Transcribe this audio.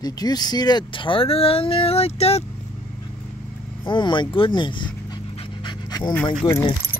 Did you see that tartar on there like that? Oh my goodness. Oh my goodness.